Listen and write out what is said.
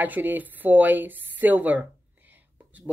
Actually foil silver.